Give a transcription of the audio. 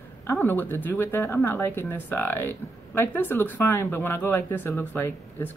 I don't know what to do with that. I'm not liking this side. Like this, it looks fine, but when I go like this, it looks like it's